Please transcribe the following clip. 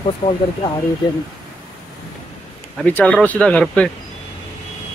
वापस कॉल करके आ रही है क्या नहीं। अभी चल रहा हूँ सीधा घर पे।